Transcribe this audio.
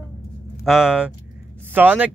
Sonic.